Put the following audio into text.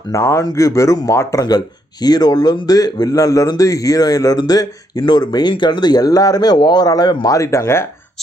4 பெரும் மாற்றங்கள். ஹீரோலேருந்து வில்லன்லேருந்து ஹீரோயின்லேருந்து இன்னொரு மெயின் கேரக்டர் எல்லாருமே ஓவராலாகவே மாறிட்டாங்க.